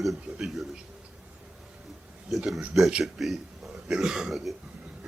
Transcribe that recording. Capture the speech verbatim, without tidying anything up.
Demişler, peki öyleyse. Getirmiş Behçet Bey'i, Derviş Mehmet'i.